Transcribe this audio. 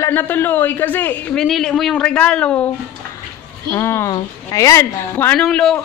Na tuloy kasi binili mo yung regalo. Oh. Ayan, kung anong